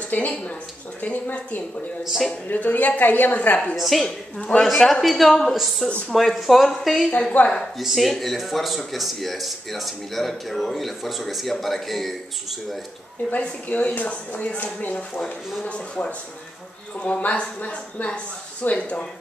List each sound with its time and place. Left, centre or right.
0.1 s a woman's voice: left
3.7 s speech: centre
4.0 s speech: centre
4.6 s speech: centre
7.3 s speech: left
7.8 s speech: centre
13.3 s speech: left